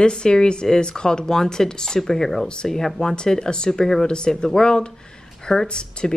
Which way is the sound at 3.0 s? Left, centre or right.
Left.